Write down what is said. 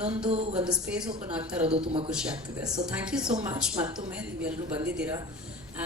ಒಂದು space open ಆಗ್ತಾ ಇರೋದು ತುಂಬ ಖುಷಿ ಆಗ್ತಿದೆ. So thank you so much. ಮತ್ತೊಮ್ಮೆ ನೀವೆಲ್ಲರೂ ಬಂದಿದ್ದೀರಾ.